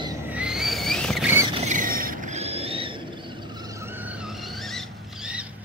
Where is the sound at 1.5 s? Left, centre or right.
Right.